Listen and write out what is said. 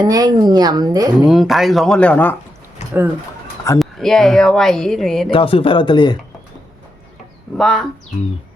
อันนี้เงียมเด้ ตายสองคนแล้วเนาะ เออ อัน ยายเอาไว้อีหลีเด้ เจ้าซื้อไฟลอตเตอรี่ บ่ อืม